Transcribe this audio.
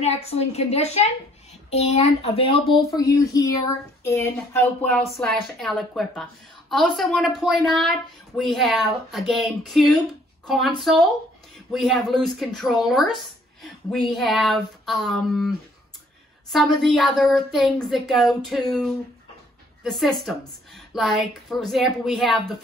In excellent condition and available for you here in Hopewell slash Aliquippa. Also want to point out, we have a GameCube console. We have loose controllers. We have some of the other things that go to the systems. Like, for example, we have the